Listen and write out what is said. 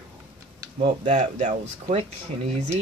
Well, that was quick and easy.